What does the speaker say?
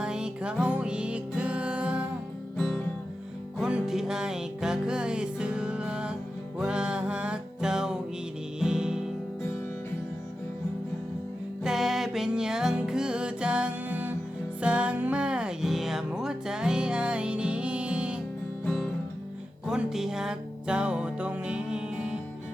ให้เขาอีกเทื่อ คนที่อ้ายก็เคยเชื่อว่าฮักเจ้าอีหลี แต่เป็นหยังคือจั่ง สร้างมาเหยียบหัวใจอ้ายนี้ คนที่ฮักเจ้าตรงนี้